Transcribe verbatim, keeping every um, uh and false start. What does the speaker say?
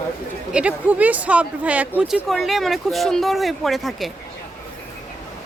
এটা খুবই সফট ভাইয়া, কুচি করলে মানে খুব সুন্দর হয়ে পড়ে থাকে।